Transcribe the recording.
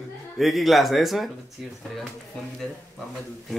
एक ही ग्लास है इसमें। चीयर्स करेगा। फोन किधर है? मामा दूध।